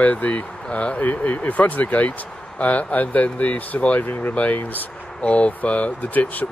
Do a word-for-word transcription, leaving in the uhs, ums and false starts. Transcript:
The uh, in front of the gate, uh, and then the surviving remains of uh, the ditch that